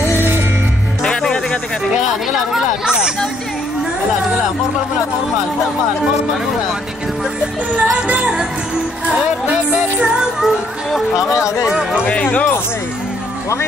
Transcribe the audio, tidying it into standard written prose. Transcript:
Teka, teka, teka, teka, teka. Teka lang, teka lang, teka lang, teka lang. Teka lang, teka lang. Formal muna, formal, formal, formal muna. Eh, eh, eh. Okay, okay. Okay, go! Okay.